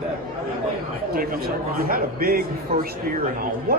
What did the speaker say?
Jake, I'm sorry. You had a big first year and all. What